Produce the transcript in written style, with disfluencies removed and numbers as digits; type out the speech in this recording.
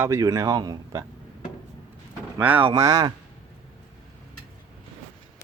เข้าไปอยู่ในห้องไป มาออกมา